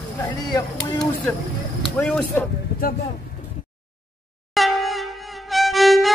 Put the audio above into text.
اسمح لي ويوسف ويوسف.